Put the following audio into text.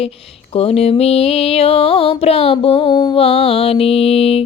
కొనుమియో ప్రభువాని.